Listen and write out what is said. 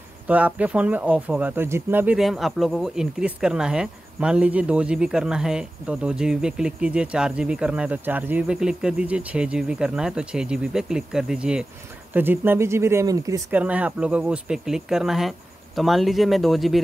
तो आपके फ़ोन में ऑफ होगा। तो जितना भी रैम आप लोगों को इंक्रीज़ करना है, मान लीजिए 2 GB करना है तो 2 GB पे क्लिक कीजिए, 4 GB करना है तो 4 GB पे क्लिक कर दीजिए, 6 GB करना है तो 6 GB पे क्लिक कर दीजिए। तो जितना भी GB RAM increase करना है आप लोगों को उस पर क्लिक करना है। तो मान लीजिए मैं 2 GB।